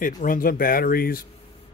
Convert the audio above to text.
It runs on batteries.